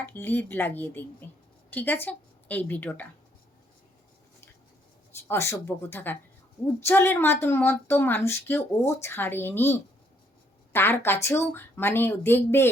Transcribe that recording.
Lead লাগিয়ে দেখবে, ঠিক আছে? এই ভিডিওটা অসভ্য কোথাকার। উজ্জ্বলের মতো মানুষকে ও ছাড়েনি, তার কাছেও মানে দেখবে।